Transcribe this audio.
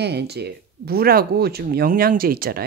이제 물하고 좀 영양제 있잖아요.